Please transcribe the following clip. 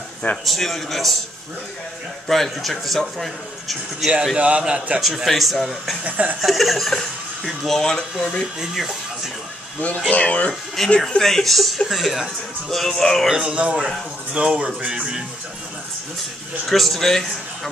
Yeah. See, look at this. Brian, can you check this out for me? Yeah, no, I'm not touching Put your face on it. You blow on it for me? In your little lower. In your face. Yeah. A little lower. A little lower. Lower, baby. Chris, today, I'm